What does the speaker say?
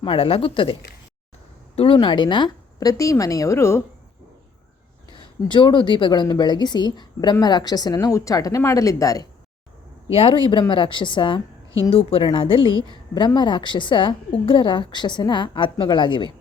ಮಾಡಲಾಗುತ್ತದೆ. ತುಳುನಾಡಿನ ಪ್ರತಿ ಮನೆಯವರು ಜೋಡು ದೀಪಗಳನ್ನು ಬೆಳಗಿಸಿ ಬ್ರಹ್ಮರಾಕ್ಷಸನನ್ನು ಉಚ್ಚಾಟನೆ ಮಾಡಲಿದ್ದಾರೆ. ಯಾರು ಈ ಬ್ರಹ್ಮರಾಕ್ಷಸ? ಹಿಂದೂ ಪುರಾಣದಲ್ಲಿ ಬ್ರಹ್ಮರಾಕ್ಷಸ ಉಗ್ರ ರಾಕ್ಷಸನ ಆತ್ಮಗಳಾಗಿವೆ.